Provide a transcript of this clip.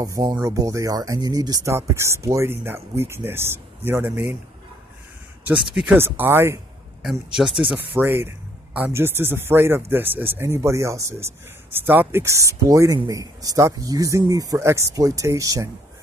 Vulnerable they are, and you need to stop exploiting that weakness. You know what I mean? Just because I am just as afraid, I'm just as afraid of this as anybody else is. Stop exploiting me. Stop using me for exploitation.